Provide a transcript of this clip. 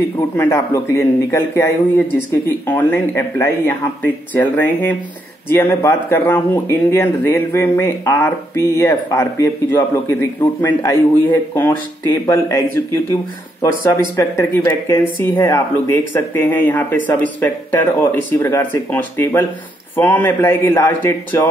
Recruitment आप लोग के लिए निकल के आई हुई है, जिसके की ऑनलाइन अप्लाई यहाँ पे चल रहे हैं। जी हाँ, मैं बात कर रहा हूँ इंडियन रेलवे में आरपीएफ की जो आप लोग की रिक्रूटमेंट आई हुई है, कांस्टेबल, एग्जीक्यूटिव और सब इंस्पेक्टर की वैकेंसी है। आप लोग देख सकते हैं यहाँ पे सब इंस्पेक्टर और इसी प्रकार से constable. Form apply की लास्ट डेट